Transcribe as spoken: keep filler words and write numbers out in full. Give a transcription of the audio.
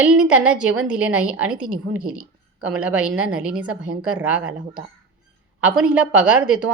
नलिनी त्यांना जेवण दिले नाही आणि ती निघून गेली. कमलाबाईंना नलिनीचा भयंकर राग आला होता. आपण हिला पगार देतो.